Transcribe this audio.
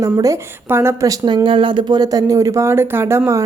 നമ്മുടെ പണപ്രശ്നങ്ങൾ, അതുപോലെ തന്നെ ഒരുപാട് കടമാണ്.